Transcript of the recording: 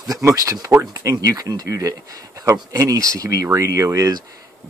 The most important thing you can do to help any CB radio is